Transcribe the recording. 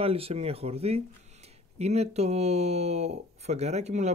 Πάλι σε μια χορδή είναι το φεγγαράκι μου.